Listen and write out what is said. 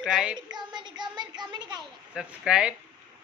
Subscribe.